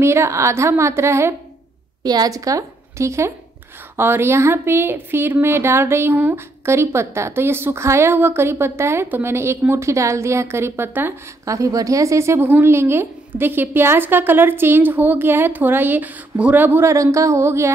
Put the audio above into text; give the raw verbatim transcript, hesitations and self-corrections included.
मेरा आधा मात्रा है प्याज का, ठीक है। और यहाँ पे फिर मैं डाल रही हूँ करी पत्ता। तो ये सुखाया हुआ करी पत्ता है, तो मैंने एक मुट्ठी डाल दिया है करी पत्ता। काफ़ी बढ़िया से इसे भून लेंगे। देखिए प्याज का कलर चेंज हो गया है, थोड़ा ये भूरा भूरा रंग का हो गया।